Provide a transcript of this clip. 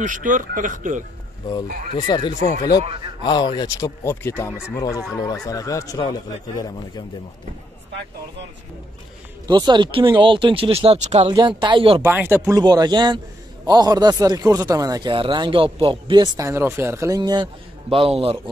74 44. Bo'ldi. Do'stlar, telefon qilib, aloqaga chiqib olib ketamiz. Murojaat qilaverasizlar aka, chiroyli qilib qilib beraman akam demoqda. Do'stlar, 2006-yil ishlab chiqarilgan, tayyor, bankda puli bor ekan. Oxirida sizlarga ko'rsataman aka. Rangi oppoq, без тонировка qilingan, balonlar.